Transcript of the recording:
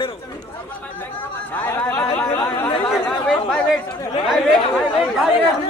Bye bye bye bye bye bye bye wait bye wait bye wait bye wait bye.